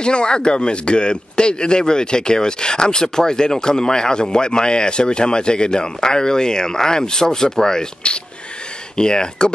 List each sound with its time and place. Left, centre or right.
0.0 s speech: left
8.0 s speech: left